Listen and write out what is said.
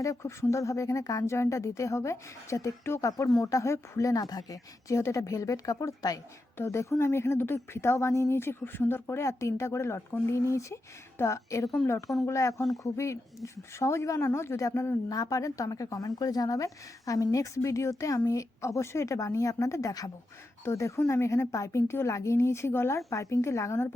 খুব সুন্দরভাবে এখানে কান জয়েন্টটা দিতে হবে, যাতে একটুও কাপড় মোটা হয়ে ফুলে না থাকে, যেহেতু এটা ভেলভেট কাপড় তাই। তো দেখুন, আমি এখানে দুটো ফিতাও বানিয়ে নিয়েছি খুব সুন্দর করে, আর তিনটা করে লটকন দিয়ে নিয়েছি। তো এরকম লটকনগুলো এখন খুবই সহজ বানানো, যদি আপনারা না পারেন তো আমাকে কমেন্ট করে জানাবেন, আমি নেক্সট ভিডিওতে আমি অবশ্যই এটা বানিয়ে আপনাদের দেখাবো। তো দেখুন, আমি এখানে পাইপিংটিও লাগিয়ে নিয়েছি গলার। পাইপিংটি লাগানোর